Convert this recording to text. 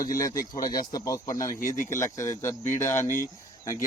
जिल्ह्यात एक थोडा जास्त पाऊस पडणार हे देखील लक्षात येतं. बीड आणि